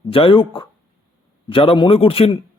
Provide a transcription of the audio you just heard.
যাই হোক, যারা মনে করছেন